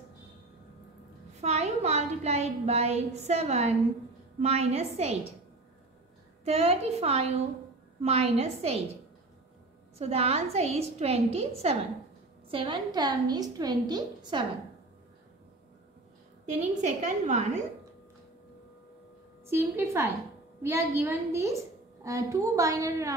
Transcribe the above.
5 multiplied by 7 minus 8. 35 minus 8. So the answer is 27. 7 term is 27. Then in second one, simplify. We are given these two binary